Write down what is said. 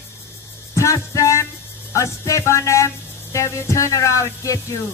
Touch them or step on them, they will turn around and get you.